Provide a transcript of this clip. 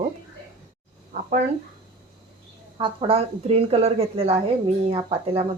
आपण हा थोडा ग्रीन कलर घेतलेला आहे मी या पातेल्यामध्ये.